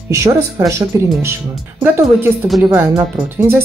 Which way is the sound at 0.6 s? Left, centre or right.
Right.